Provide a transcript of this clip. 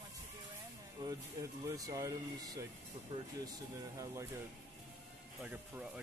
What you doing? It lists items like for purchase, and then it had like a